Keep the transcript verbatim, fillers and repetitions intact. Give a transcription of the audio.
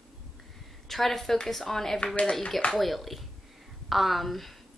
Try to focus on everywhere that you get oily. Um,